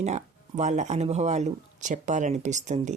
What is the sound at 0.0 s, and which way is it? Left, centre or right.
Speech, right.